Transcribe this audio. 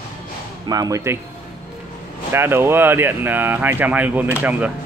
Màng mới tinh. Đã đấu điện 220V bên trong rồi.